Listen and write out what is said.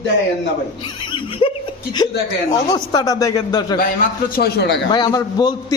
দেখেন না ভাই, কিচ্ছু দেখেন না। অবস্থাটা দেখেন দর্শক। ভাই মাত্র 600 টাকা। ভাই আমার বলতে।